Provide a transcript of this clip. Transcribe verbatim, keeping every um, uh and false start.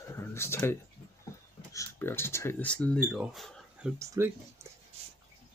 And just take, should be able to take this lid off, hopefully.